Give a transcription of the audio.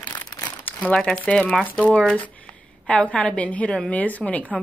But like I said, my stores have kind of been hit or miss when it comes